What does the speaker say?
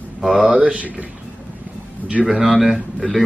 هذا الشكل. نجيب هنا الليمون.